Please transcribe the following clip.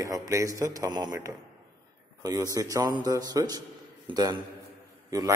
We have placed the thermometer. So you switch on the switch, then you light.